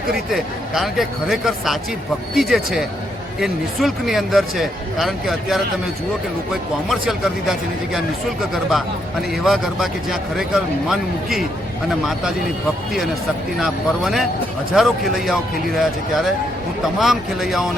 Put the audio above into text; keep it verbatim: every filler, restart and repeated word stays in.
રીતે, કારણ કે ખરેખર સાચી ભક્તિ જે છે એ નિઃશુલ્કની અંદર છે. કારણ કે અત્યારે તમે જુઓ કે લોકોએ કોમર્શિયલ કરી દીધા છે, એની જગ્યાએ નિઃશુલ્ક ગરબા અને એવા ગરબા કે જ્યાં ખરેખર મન મૂકી અને માતાજીની ભક્તિ અને શક્તિના પર્વને હજારો ખેલૈયાઓ ખેલી રહ્યા છે. ત્યારે હું તમામ ખેલૈયાઓને.